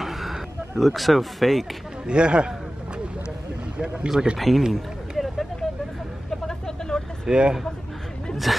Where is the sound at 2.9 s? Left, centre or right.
Right.